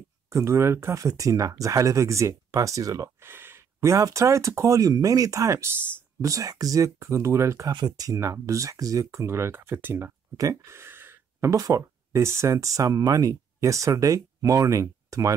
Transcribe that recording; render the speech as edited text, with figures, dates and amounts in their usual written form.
ክንድውለልካ ፈቲና። ዝሓለፈ ግዜ past እዩ ዘሎ። We have tried to call you many times. ብዙሕ ግዜ ክንድውለልካ ፈቲና፣ ብዙሕ ግዜ ክንድውለልካ ፈቲና። Okay, number four, they sent some money yesterday morning. ትማሊ።